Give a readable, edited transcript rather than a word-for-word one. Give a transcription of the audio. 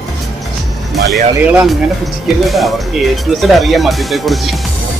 മലയാളികളെ അങ്ങനെ പുച്ഛിക്കരുത് കേട്ടോ. അവർക്ക് A to Z അറിയാം മദ്യത്തെക്കുറിച്ച്.